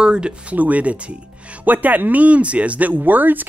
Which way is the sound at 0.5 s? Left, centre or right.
Right.